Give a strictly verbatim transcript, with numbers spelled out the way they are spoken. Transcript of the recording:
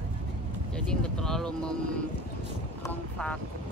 Jadi nggak terlalu mem mengvakum.